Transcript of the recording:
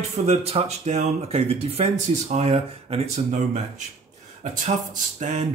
For the touchdown. Okay, the defense is higher and it's a no match. A tough stand.